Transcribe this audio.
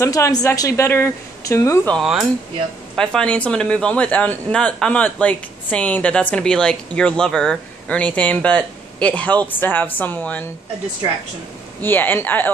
Sometimes it's actually better to move on. Yep. By finding someone to move on with. I'm not like saying that that's going to be like your lover or anything, but it helps to have someone. A distraction. Yeah, and